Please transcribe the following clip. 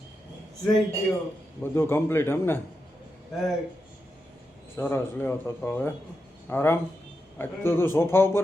થઈ ગયો. બધું કમ્પ્લીટ એમ ને? હા. સરસ, લ્યો તો હવે આરામ. આજ તો તું સોફા ઉપર.